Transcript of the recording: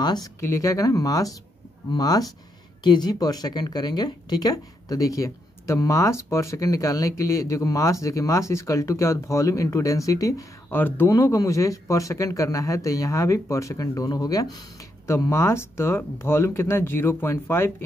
मास के लिए क्या करना है, मास केजी पर सेकंड करेंगे, ठीक है। तो देखिए, तो मास पर सेकंड निकालने के लिए देखो मास, देखिए mass is equal to क्या होता है, volume into density, और दोनों को मुझे पर सेकंड करना है तो यहाँ भी पर सेकंड दोनों हो गया। तो मास तो वॉल्यूम कितना 0.5।